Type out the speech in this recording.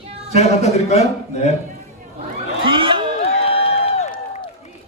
제가 갖다 드릴까요? 네.